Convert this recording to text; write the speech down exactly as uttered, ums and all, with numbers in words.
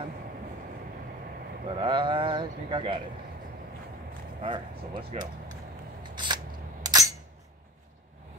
But I think I got it. All right, so let's go.